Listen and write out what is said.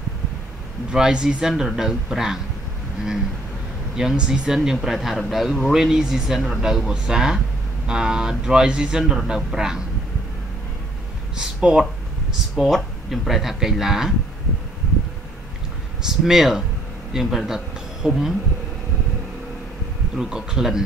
Dry season រដូវប្រាំងយើង season យើងប្រែថារដូវ rainy season រដូវវស្សា dry season រដូវប្រាំង Sport, sport យើងប្រែថាកីឡា Smell យើងប្រែថាធុំឬក៏ក្លិន។